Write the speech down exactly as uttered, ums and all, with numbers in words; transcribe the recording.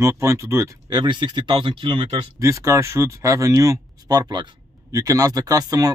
Not point to do it. Every sixty thousand kilometers, this car should have a new spark plugs. You can ask the customer.